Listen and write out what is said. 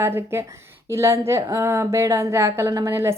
ಖಾರಕ್ಕೆ, ಇಲ್ಲಾಂದರೆ ಬೇಡ ಅಂದರೆ ಹಾಕಲ್ಲ. ನಮ್ಮ ಮನೇಲಿ.